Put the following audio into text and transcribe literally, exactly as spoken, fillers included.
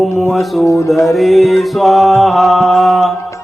वसुधरे स्वाहा।